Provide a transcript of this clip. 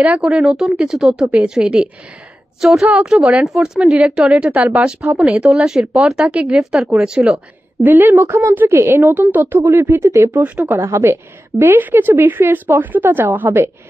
জেরা করে নতুন কিছু তথ্য পেয়েছে ED. 4 October enforcement directorate তার বাসভবনে তল্লাশির পর তাকে গ্রেফতার করেছিল। দিল্লির মুখ্যমন্ত্রীকে এই নতুন তথ্যগুলির ভিত্তিতে প্রশ্ন করা হবে। বেশ কিছু বিষয়ের স্পষ্টতা চাওয়া হবে।